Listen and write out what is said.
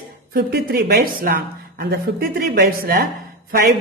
53 bytes long. அந்த 53 பைட்ஸ்ல 5.